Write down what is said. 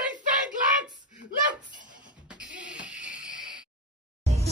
Fake Lex! Lex!